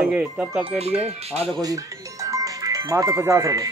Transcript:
तब तक के लिए। हाँ देखो जी, मात्र 50 रुपये।